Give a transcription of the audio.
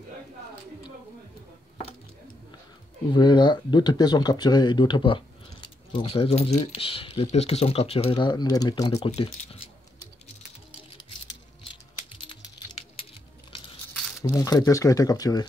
Vous voyez là, d'autres pièces sont capturées et d'autres pas. Donc ça, ils ont dit, les pièces qui sont capturées là, nous les mettons de côté. Je vous montre les pièces qui ont été capturées.